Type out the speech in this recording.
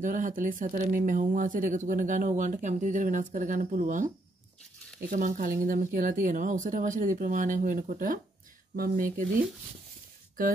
එතකොට 44 මේ මැහුම් වාසියට එකතු කරන ගාන ඔයගොල්ලන්ට කැමති විදිහට වෙනස් කරගන්න පුළුවන්. ඒක මං කලින් ඉඳන්ම කියලා තියෙනවා. උසට අවශ්‍ය රෙදි ප්‍රමාණය හොයනකොට මම මේකෙදි.